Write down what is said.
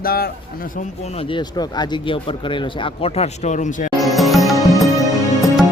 દાળ અને સંપૂર્ણ જે સ્ટોક આ જગ્યા ઉપર કરેલો છે. આ કોઠાર સ્ટોર રૂમ છે.